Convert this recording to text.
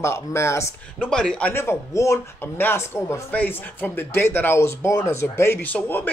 About mask. Nobody, I never worn a mask on my face from the day that I was born as a baby. So what makes